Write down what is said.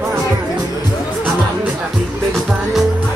A man with a big, big van.